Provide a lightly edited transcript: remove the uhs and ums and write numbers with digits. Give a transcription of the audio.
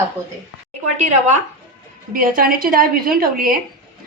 दाखवते. एक वाटी रवा, चण्याची डाळ भिजवून ठेवली आहे.